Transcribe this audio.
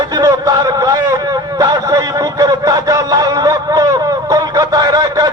সেদিনও তার গায়ে, তার সেই বুকের তাজা লাল রক্ত কলকাতায় রাইটার।